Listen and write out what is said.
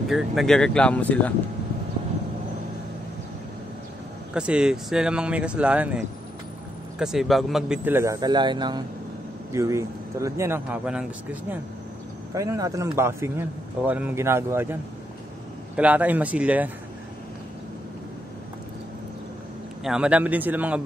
Nagreklamo sila. Kasi sila namang may kasalanan eh. Kasi bago mag-bid talaga, kailangan ng viewing. Tulad niya, no? Haba ng gasgas niyan. Kaya naman natin ng buffing yan. O ano mang ginagawa dyan. Kailangan ay masilya yan. Yan, madami din sila mga